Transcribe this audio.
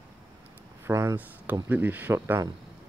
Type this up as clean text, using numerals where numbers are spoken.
France completely shut down.